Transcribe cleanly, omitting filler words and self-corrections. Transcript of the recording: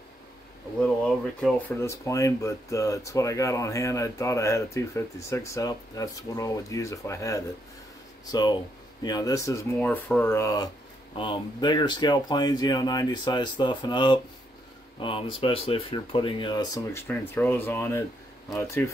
A little overkill for this plane, but it's what I got on hand. I thought I had a 256 setup. That's what I would use if I had it. So, you know, this is more for bigger scale planes, you know, 90 size stuff and up, especially if you're putting some extreme throws on it.